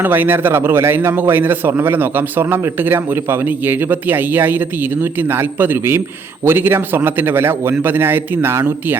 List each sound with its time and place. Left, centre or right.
0.0 s a man's voice: right